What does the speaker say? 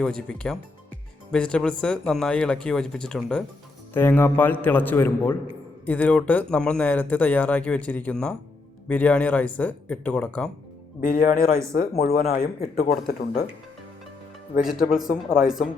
യോജിപ്പിക്കാം. വെജിറ്റബിൾസ് നന്നായി ഇളക്കി യോജിപ്പിച്ചിട്ടുണ്ട്. തേങ്ങാപ്പാൽ തിളച്ച് വരുമ്പോൾ ഇതിലോട്ട് നമ്മൾ നേരത്തെ തയ്യാറാക്കി വെച്ചിരിക്കുന്ന ബിരിയാണി റൈസ് ഇട്ട് കൊടുക്കാം. ബിരിയാണി റൈസ് മുഴുവനായും ഇട്ട് കൊടുത്തിട്ടുണ്ട്. വെജിറ്റബിൾസും റൈസും.